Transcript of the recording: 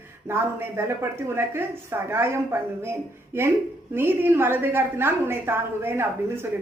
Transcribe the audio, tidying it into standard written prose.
நான் உன்னை பலப்படுத்தி உனக்கு சகாயம் பண்ணுவேன், என் நீதியின் வலது கரத்தினால் உன்னை தாங்குவேன் அப்படின்னு சொல்லி.